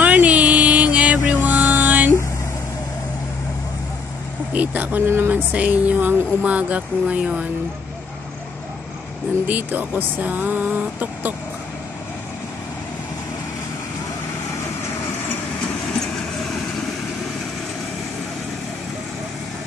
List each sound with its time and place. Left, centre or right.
0.0 s a sound: right
1.3 s music: right
4.5 s speech: right
5.0 s speech: right
5.3 s speech: right
9.5 s speech: right